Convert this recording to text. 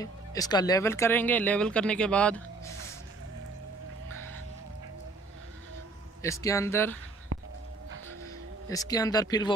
इसका लेवल करेंगे। लेवल करने के बाद इसके अंदर फिर वो।